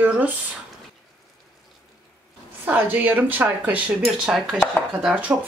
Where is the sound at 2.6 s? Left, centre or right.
Right.